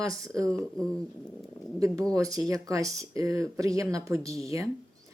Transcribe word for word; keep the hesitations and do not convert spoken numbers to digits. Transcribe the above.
Вас е, е, відбулася якась е, приємна подія.